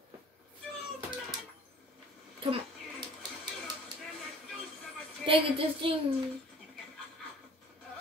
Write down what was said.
Come on. Take it this thing.